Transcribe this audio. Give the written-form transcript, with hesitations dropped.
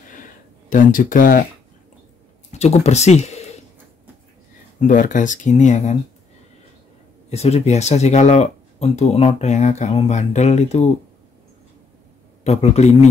Dan juga cukup bersih untuk harga segini ya kan. Ya sudah biasa sih kalau untuk noda yang agak membandel itu double cleaning.